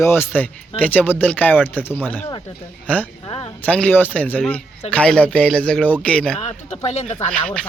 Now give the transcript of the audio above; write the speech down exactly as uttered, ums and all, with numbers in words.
व्यवस्था आहे त्याच्याबद्दल काय वाटतं तुम्हाला? वाटत. हा, चांगली व्यवस्था आहे ना सगळी? खायला प्यायला सगळं ओके ना? तू तर पहिल्यांदाच आला.